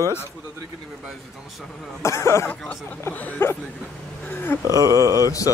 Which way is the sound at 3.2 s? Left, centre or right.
Left.